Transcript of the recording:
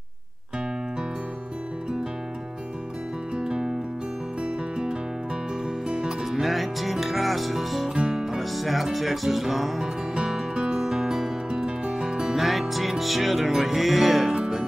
There's 19 crosses on a South Texas lawn. 19 children were here, but